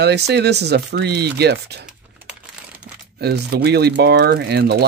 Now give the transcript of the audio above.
Now they say this is a free gift, is the wheelie bar and the